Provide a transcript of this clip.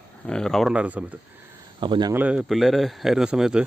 റബ്ബറുണ്ടായിരുന്ന സമയത്ത്. അപ്പോൾ ഞങ്ങൾ പിള്ളേർ ആയിരുന്ന സമയത്ത്.